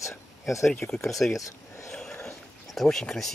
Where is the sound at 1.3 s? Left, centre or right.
Left.